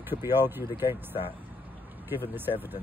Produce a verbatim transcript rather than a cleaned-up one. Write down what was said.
Could be argued against that, given this evidence.